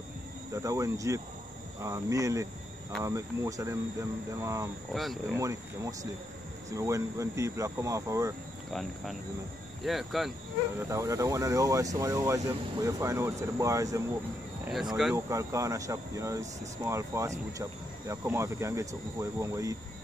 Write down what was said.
That I when Jake mainly make most of them money, them hustling. See me when people are come off of work. Can. You see me? Yeah, can. That one of the hours, some of the hours them, but you find out so the bars them open. Yes, you know, local corner shop, you know, it's a small fast food shop. You come off, you can get something before you go and go eat.